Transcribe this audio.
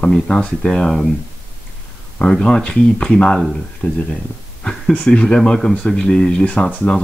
Premier temps, c'était un grand cri primal, je te dirais. C'est vraiment comme ça que je l'ai senti dans